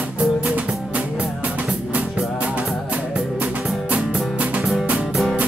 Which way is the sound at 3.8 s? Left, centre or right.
Right.